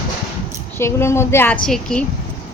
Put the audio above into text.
সেগুলোর মধ্যে আছে কি।